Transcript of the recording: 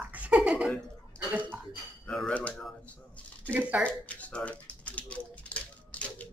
Box. Or this box. Got a Red Wing on it, so. It's a good start. Start.